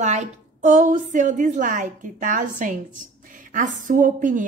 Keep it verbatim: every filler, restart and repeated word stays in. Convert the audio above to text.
Like ou o seu dislike, tá, gente? A sua opinião.